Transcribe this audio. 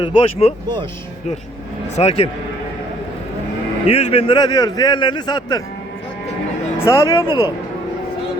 Boş mu? Boş. Dur. Sakin. 100 bin lira diyoruz. Diğerlerini sattık. Sağlıyor mu bu?